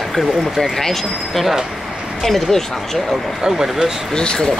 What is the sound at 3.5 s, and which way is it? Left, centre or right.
Speech, centre.